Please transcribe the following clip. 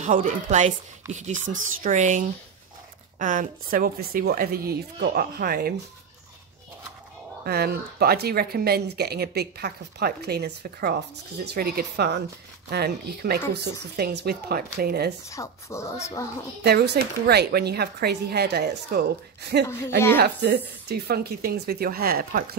Hold it in place. You could use some string. So obviously whatever you've got at home. But I do recommend getting a big pack of pipe cleaners for crafts because it's really good fun. You can make all sorts of things with pipe cleaners. It's helpful as well. They're also great when you have crazy hair day at school and you have to do funky things with your hair. Pipe